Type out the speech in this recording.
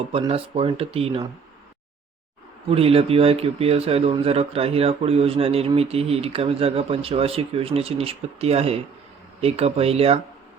50.3. पुढील PYQ PSI 2011. Hirakud योजना निर्मिती ही रिकामी जागा पंचवार्षिक योजनेची निष्पत्ती आहे. एका पहिल्या.